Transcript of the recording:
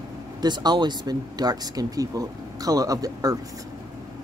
There's always been dark-skinned people, color of the earth.